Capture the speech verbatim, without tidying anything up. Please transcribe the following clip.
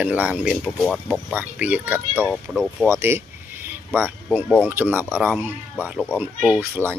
ឡានមានប្រវត្តិបុកប៉ះពីកាត់តបដូរពណ៌ទេបាទបងបងចំណាប់អារម្មណ៍បាទលោកអ៊ំពូស្រឡាញ់។